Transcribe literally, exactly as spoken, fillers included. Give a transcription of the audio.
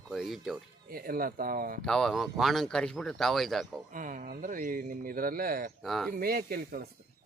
ಇಟ್ಟೇವ್ರಿ. A- ಎಲ್ಲ ತಾವ? ತಾವ ಕ್ವಾಣಂಗೆ ಕರೆಸ್ಬಿಟ್ರೆ ತಾವ ಇದಾಕವು. ಹ್ಮ್ ಅಂದ್ರೆ ಈ ನಿಮ್ಮ ಇದರಲ್ಲೇ. ಹಾಂ. ಈ ಮೇಯಕ್ಕೆ ಎಲ್ಲಿ ಕಳಿಸ್ತೀರಿ?